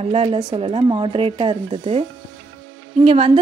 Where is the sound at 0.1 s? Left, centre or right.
Centre.